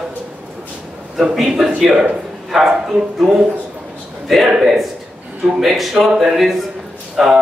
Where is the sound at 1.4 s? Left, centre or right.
Centre.